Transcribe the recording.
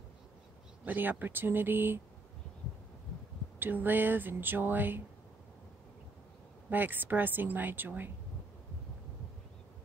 For the opportunity to live in joy by expressing my joy.